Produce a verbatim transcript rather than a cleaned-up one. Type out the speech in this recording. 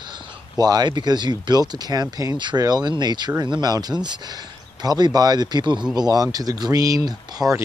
Why? Because you built a campaign trail in nature, in the mountains, probably by the people who belong to the Green Party.